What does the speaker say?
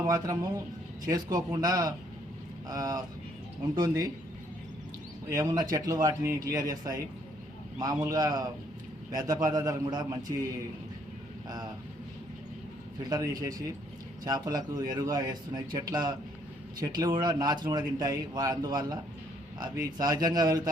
మాత్రము చేసుకోకుండా ఉంటుంది. ఏమున్నా చెట్లు వాటిని క్లియర్ చేస్తాయి. మామూలుగా వ్యర్థ పదార్థాలను కూడా మంచి ఫిల్టర్ చేసేసి చేపలకు ఎరువుగా వేస్తున్నాయి. చెట్లు కూడా నాచును కూడా తింటాయి. అందువల్ల అవి సహజంగా పెరుగుతాయి.